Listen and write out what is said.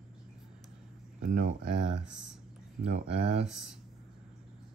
But no S. No S.